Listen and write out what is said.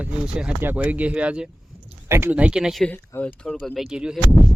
જેવું છે. હાથિયા આવી ગઈ છે આજે. એટલું નાખી નાખ્યું છે, હવે થોડુંક જ બાકી રહ્યું છે.